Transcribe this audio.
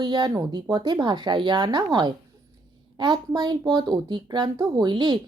নদীপথে ভাসাইয়া আনা হয়। 1 মাইল পথ অতিক্রান্ত হইলে।